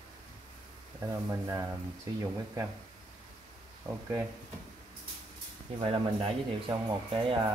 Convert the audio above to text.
Để mà mình sử dụng webcam. Ok, như vậy là mình đã giới thiệu xong một cái.